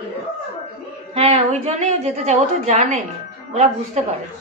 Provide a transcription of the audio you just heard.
হ্যাঁ, ওই জন্যই ও যেতে চায়, ও তো জানে, ওরা বুঝতে পারে।